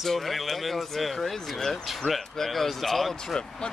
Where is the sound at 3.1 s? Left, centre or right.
Centre.